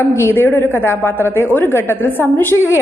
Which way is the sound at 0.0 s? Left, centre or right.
Left.